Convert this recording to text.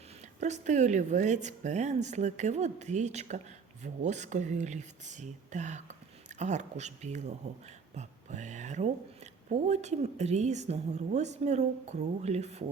Простий олівець, пензлики, водичка, воскові олівці. Так, аркуш білого паперу, потім різного розміру круглі форми.